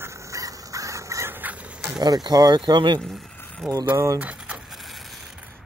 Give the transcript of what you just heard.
Got a car coming. Hold on.